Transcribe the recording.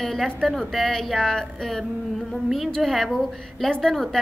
Less than होता है या मीन जो है वो लेस देन होता है।